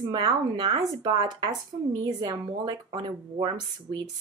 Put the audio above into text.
Smell nice, but as for me, they are more like on a warm, sweet